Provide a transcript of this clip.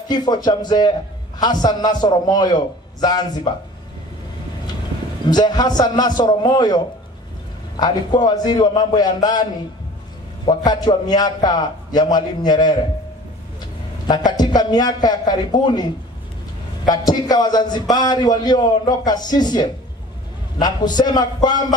Kifo cha Mzee Hassan Nasoro Moyo Zanzibar. Mzee Hassan Nasoro Moyo alikuwa waziri wa mambo ya ndani wakati wa miaka ya Mwalimu Nyerere, na katika miaka ya karibuni katika Wazanzibari walioondoka CCM na kusema kwamba